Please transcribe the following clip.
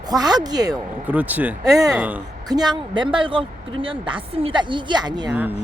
과학이에요. 그렇지. 예. 그냥 맨발 걸으면 낫습니다. 이게 아니야.